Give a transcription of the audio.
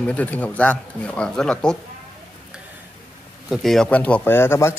Đến từ thương hiệu Giang, thương hiệu rất là tốt, cực kỳ là quen thuộc với các bác.